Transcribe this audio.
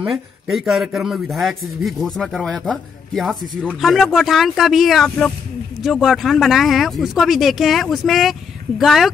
में कई कार्यक्रम में विधायक से भी घोषणा करवाया था कि यहाँ सीसी रोड। हम लोग गौठान का भी, आप लोग जो गौठान बनाए हैं उसको भी देखे हैं, उसमें गायों।